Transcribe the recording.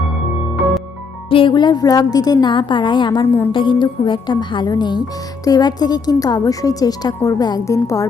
Regular vlog দিতে না পারায় আমার মনটা কিন্তু খুব একটা ভালো নেই। তো এবার থেকে কিন্তু অবশ্যই চেষ্টা করব একদিন পর।